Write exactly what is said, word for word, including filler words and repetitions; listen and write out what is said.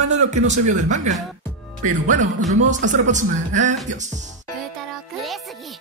Lo que no se vio del manga. Pero bueno, nos vemos hasta la próxima. Adiós.